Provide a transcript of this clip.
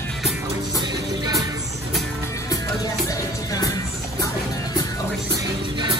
Oh, it's a state to dance. Oh yes, I like to dance. Oh, it's a state to dance.